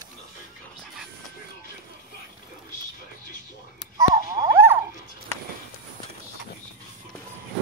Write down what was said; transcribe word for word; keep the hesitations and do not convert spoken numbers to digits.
Nothing comes easy. And respect is won a yard at a time. This is youth football.